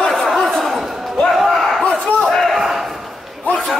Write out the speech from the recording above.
Força!